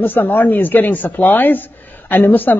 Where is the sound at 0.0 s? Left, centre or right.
Left.